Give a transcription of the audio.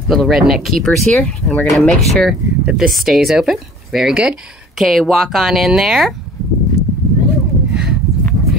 Little redneck keepers here, and we're gonna make sure that this stays open. Very good. Okay, walk on in there.